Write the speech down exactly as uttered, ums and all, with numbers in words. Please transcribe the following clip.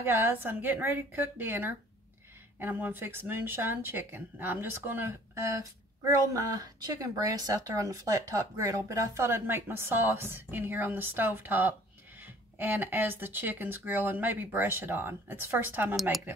Hi guys, I'm getting ready to cook dinner and I'm going to fix moonshine chicken. Now I'm just going to uh, grill my chicken breasts out there on the flat top griddle, but I thought I'd make my sauce in here on the stove top, and as the chicken's grilling, maybe brush it on. It's the first time I'm making it.